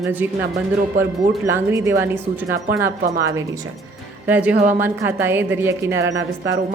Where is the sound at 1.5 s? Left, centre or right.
Centre.